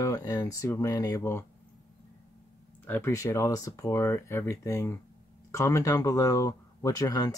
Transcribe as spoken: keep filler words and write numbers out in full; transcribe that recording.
And Superman Abel. I appreciate all the support, everything. Comment down below what you're hunting.